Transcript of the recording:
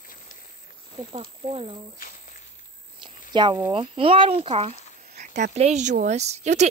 De pe acolo. Ia-o, nu arunca. Te apleci jos. Eu te...